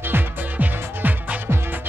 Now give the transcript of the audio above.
(no speech)